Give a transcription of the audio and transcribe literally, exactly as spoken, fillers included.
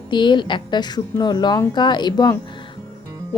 তেল, একটা শুকনো লঙ্কা এবং।